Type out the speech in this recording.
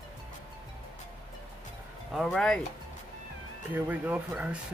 All right, here we go for our